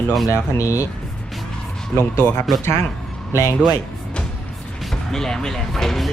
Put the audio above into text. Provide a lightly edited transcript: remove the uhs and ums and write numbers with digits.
รวมแล้วคันนี้ ลงตัวครับ รถช่างแรงด้วย ไม่แรงไม่แรงไปเรื่อยๆ